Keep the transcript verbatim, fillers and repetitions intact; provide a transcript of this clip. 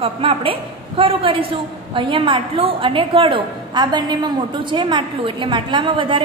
કપમાં આપણે ખરું કરીશું. અહીંયા માટલું અને ઘડો, આ બંનેમાં મોટું છે માટલું, એટલે માટલામાં વધારે.